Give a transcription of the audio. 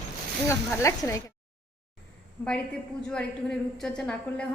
ভালো লাগছে না এখানে। বাড়িতে পুজো আর একটুখানি রূপচর্চা না করলে।